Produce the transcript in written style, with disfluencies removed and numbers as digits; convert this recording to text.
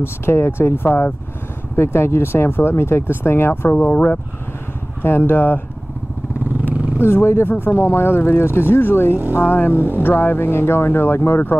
KX85. Big thank you to Sam for letting me take this thing out for a little rip. And this is way different from all my other videos because usually I'm driving and going to like motocross.